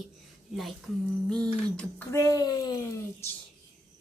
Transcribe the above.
Like me, the great.